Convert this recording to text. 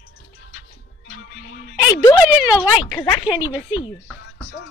Hey, do it in the light, because I can't even see you.